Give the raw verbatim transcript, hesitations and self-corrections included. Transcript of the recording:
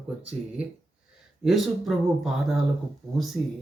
వచ్చి యేసు ప్రభు పాదాలకు పూసి.